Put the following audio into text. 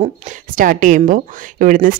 Start ചെയ്യുമ്പോൾ ഇവിടുന്ന്.